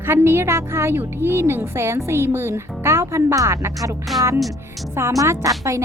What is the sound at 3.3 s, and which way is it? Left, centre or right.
Speech, right.